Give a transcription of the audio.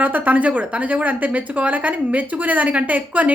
తర్వాత తనుజ కూడా అంతే మెచ్చుకోవాలి. కానీ మెచ్చుకునే దానికంటే ఎక్కువ.